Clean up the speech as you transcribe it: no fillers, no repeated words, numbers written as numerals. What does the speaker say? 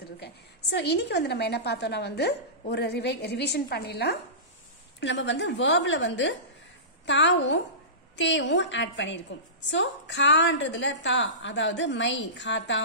இருக்கேன். ஸோ இன்னைக்கு வந்து நம்ம என்ன பார்த்தோம்னா வந்து ஒரு ரிவிஷன் பண்ணிடலாம். நம்ம வந்து வேர்ப்ல வந்து தாவும் தேவும் ஆட் பண்ணியிருக்கோம். ஸோ கான்றதுல தா, அதாவது மை காத்தா.